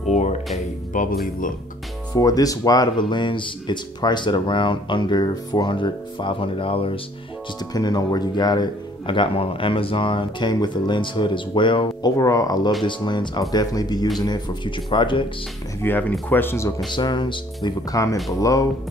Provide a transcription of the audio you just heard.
or a bubbly look. For this wide of a lens, it's priced at around under $400, $500, just depending on where you got it. I got mine on Amazon, came with a lens hood as well. Overall, I love this lens. I'll definitely be using it for future projects. If you have any questions or concerns, leave a comment below.